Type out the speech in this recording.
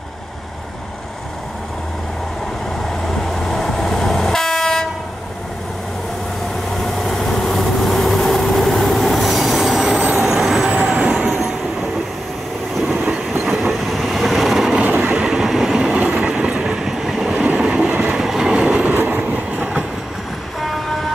(no speech)